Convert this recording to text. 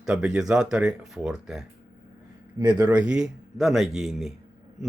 Стабілізатори Форте. Недорогі да надійні.